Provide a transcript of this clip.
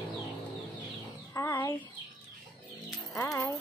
Hi. Hi.